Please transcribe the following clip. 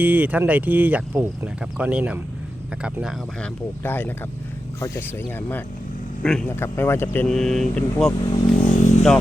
ท่านใดที่อยากปลูกนะครับ ก็แนะนำนะครับนะเอาหาปลูกได้นะครับ เขาจะสวยงามมาก นะครับ ไม่ว่าจะเป็นพวก ดอก